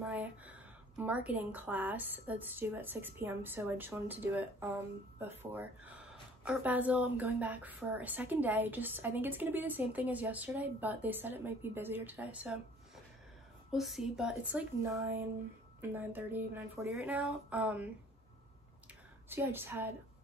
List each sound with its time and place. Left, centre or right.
0.0 s speech: centre
19.2 s speech: centre